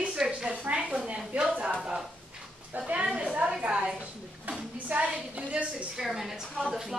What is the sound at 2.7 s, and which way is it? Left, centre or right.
Speech, right.